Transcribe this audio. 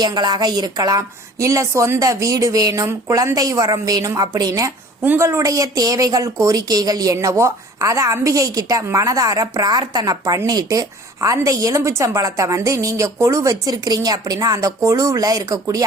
விஷயங்களாக இருக்கலாம், இல்ல சொந்த வீடு வேணும், குழந்தை வரம் வேணும் அப்படின்னு உங்களுடைய தேவைகள் கோரிக்கைகள் என்னவோ அதை அம்பிகை கிட்ட மனதார பிரார்த்தனை பண்ணிட்டு அந்த எலும்புச்சம்பழத்தை வந்து நீங்க கொழு வச்சிருக்கிறீங்க அப்படின்னா அந்த கொழுவில் இருக்கக்கூடிய